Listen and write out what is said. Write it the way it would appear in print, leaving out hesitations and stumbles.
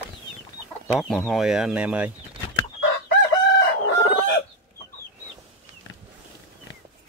Toát mồ hôi anh em ơi.